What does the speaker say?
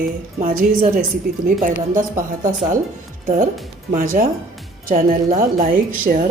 माझी जर रेसिपी तुम्ही पहिल्यांदाच पाहत असाल तर माझ्या चॅनलला लाईक, शेअर.